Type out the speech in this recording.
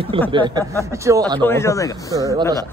ので、一応、共演しませんか。渡した。